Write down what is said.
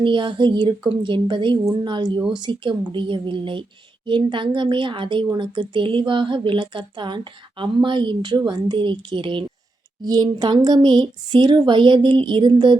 இருக்கும் என்பதை உன்னால் யோசிக்க முடியவில்லை. என் தங்கமே, அதை உனக்கு தெளிவாக விளக்கத்தான் அம்மா இன்று வந்திருக்கிறேன். என் தங்கமே, சிறு வயதில் இருந்தது.